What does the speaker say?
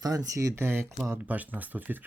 Станції Deye Cloud, бачите, у нас тут відкрито.